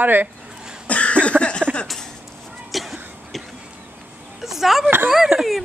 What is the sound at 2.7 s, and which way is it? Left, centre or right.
Cough, centre.